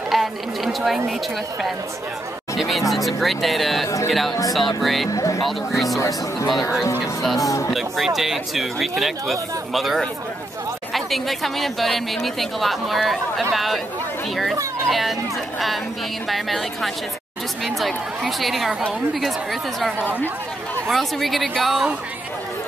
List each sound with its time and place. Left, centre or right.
0.1 s chatter: centre
2.5 s music: centre
2.9 s speech: centre
5.1 s speech: left
5.4 s speech: centre
5.9 s speech: left
8.2 s speech: centre
14.9 s speech: centre
16.3 s speech: centre
20.9 s speech: centre